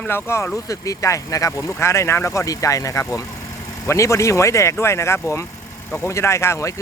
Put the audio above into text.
เราก็รู้สึกดีใจนะครับผมลูกค้าได้น้ำแล้วก็ดีใจนะครับผม วันนี้พอดีหวยแดกด้วยนะครับผมก็คงจะได้ค่าหวย